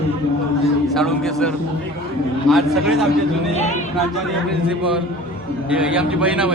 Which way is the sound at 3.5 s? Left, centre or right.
Left.